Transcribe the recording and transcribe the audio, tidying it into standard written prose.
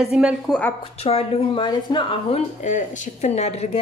በዚህ መልኩ አብኩቸዋለሁኝ ማለት ነው። አሁን ሽፍን አድርገን።